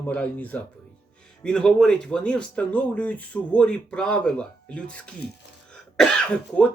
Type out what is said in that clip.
Моральні заповіді. Він говорить, вони встановлюють суворі правила людські,